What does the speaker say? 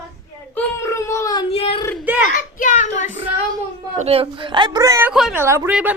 Umrum olan yerde toprağım olmaz. Buraya yok. Ay, buraya koymuyorlar. Burayı ben